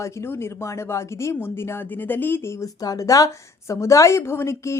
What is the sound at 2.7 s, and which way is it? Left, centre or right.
A woman's voice, left.